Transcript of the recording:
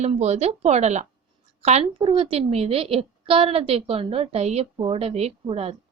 போது போடலாம். கண் புருவத்தின் மீது எக்காரணத்தை கொண்டும் டையை போடவே கூடாது.